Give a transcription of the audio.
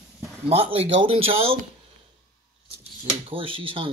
Motley Golden Child. And of course, she's hungry.